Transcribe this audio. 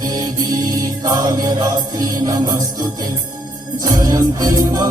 देवी कालरात्रि नमस्तुते। जयन्ती।